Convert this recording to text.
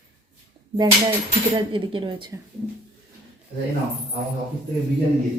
ব্যাগটা ফিতেটা এদিকে রয়েছে। আচ্ছা, এই নাও, আমার অফিস থেকে বিরিয়ানি দিয়েছে।